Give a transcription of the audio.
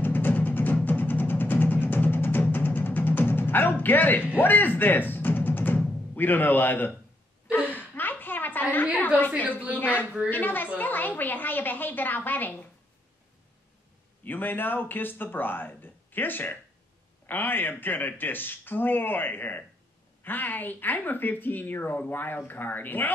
I don't get it. What is this? We don't know either. My parents are not gonna I need to go see the like this, Peter. Blue Man Group. You know, they're still angry at how you behaved at our wedding. You may now kiss the bride. Kiss her? I am gonna destroy her. Hi, I'm a 15-year-old wild card. Well,